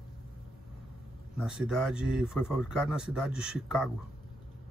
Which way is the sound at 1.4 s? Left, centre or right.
Centre.